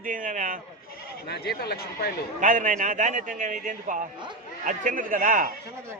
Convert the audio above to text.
నా జీతం 1,00,000 రూపాయలు. కాదు నాయన, దాని ఇది ఎందుకు? అది చిన్నది కదా.